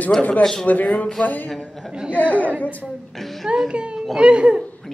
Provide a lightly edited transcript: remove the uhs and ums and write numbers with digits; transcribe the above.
Do you want to come back to the living room and play? Yeah, that's fine. Okay. When